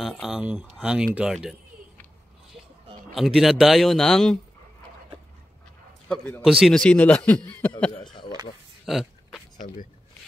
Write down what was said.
Ang Hanging Garden. Ang dinadayo ng kung sino-sino lang. Sabi ng asawa ko. Sabi,